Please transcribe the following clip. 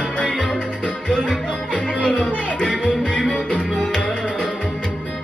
Vivo, vivo.